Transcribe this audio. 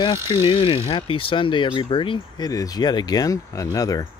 Afternoon and happy Sunday, everybody. It is yet again another